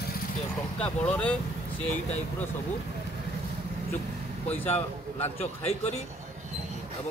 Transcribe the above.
ସେ ଟଙ୍କା ବଳରେ ସେ ଏଇ ଟାଇପ୍ର ସବୁ ପଇସା ଲାଞ୍ଚ ଖାଇକରି। ଏବଂ।